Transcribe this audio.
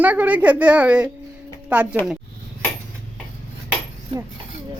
করে খেতে হবে তার জন্যে।